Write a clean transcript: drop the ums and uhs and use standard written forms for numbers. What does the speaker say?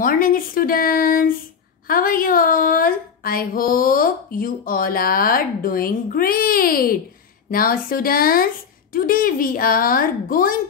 Morning students, how are you all? I hope you all are doing great. Now students, today we are going